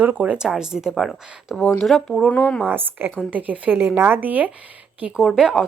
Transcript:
করে চার্জ দিতে পারো। তো বন্ধুরা, পুরনো মাস্ক এখন থেকে ফেলে না দিয়ে কি করবে?